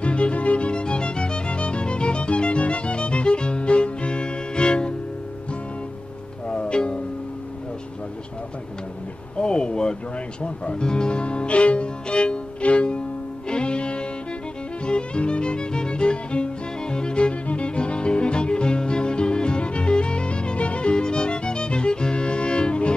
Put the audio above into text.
What else was I just now thinking of? Oh, Durang's Hornpipe.